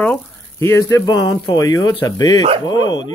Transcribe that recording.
Here's the bone for you. It's a big bone.